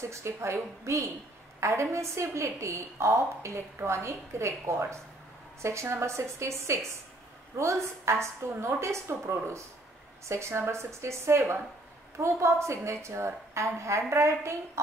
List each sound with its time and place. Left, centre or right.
0.0 s a woman's voice: right